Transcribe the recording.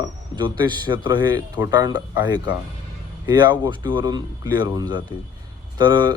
ज्योतिष क्षेत्र हे थोटांड आहे का, हे या गोष्टीवरून क्लिअर होऊन जाते. तर.